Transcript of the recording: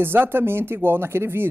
Exatamente igual naquele vídeo.